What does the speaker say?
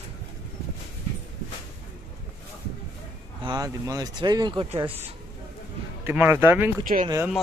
Ja, die man heeft twee winkeltjes. Die man heeft daar een winkeltje en helemaal.